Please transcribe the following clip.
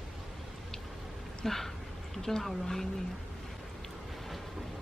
啊，我真的好容易腻啊。